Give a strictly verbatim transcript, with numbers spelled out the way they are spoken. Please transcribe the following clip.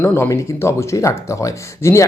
Nominee কিন্তু অবশ্যই রাখতে হয়, যিনি।